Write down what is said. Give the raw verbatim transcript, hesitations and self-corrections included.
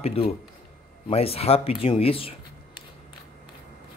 Rápido, mas rapidinho isso.